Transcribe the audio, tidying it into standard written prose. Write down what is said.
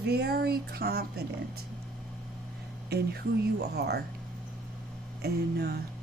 Very confident in who you are and